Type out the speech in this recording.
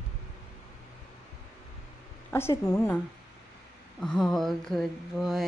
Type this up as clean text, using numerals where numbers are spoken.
Asit muna. Oh, good boy.